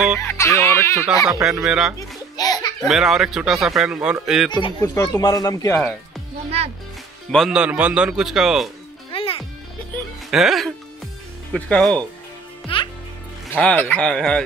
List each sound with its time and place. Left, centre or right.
0.2 s fowl: centre
1.4 s speech: centre
2.3 s a sound: centre
2.9 s speech: centre
4.5 s speech: centre
7.2 s speech: centre
9.1 s music: left
10.3 s speech: centre
12.7 s music: left
13.5 s speech: centre